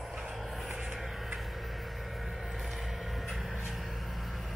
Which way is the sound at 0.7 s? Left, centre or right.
Centre.